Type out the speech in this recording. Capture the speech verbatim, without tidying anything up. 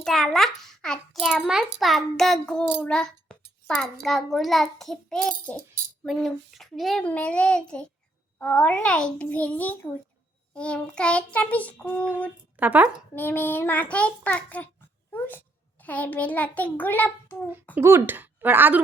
ডালা আজকে আমার পাগ্গা গোড়া পাগ্গা গোলা খেপেছে, মানে ছুঁড়ে মেরেছে। All right, very good. M একটা বিস্কুট। তারপর? মেমের মাথায় পাকা সাহেবের গোলাপ ফুল। গুড। এবার আদুর।